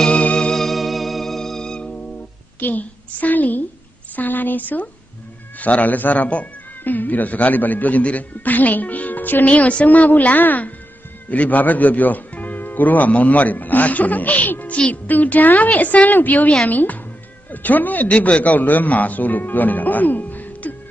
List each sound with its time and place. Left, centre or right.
0.0 s music: centre
2.6 s speech: left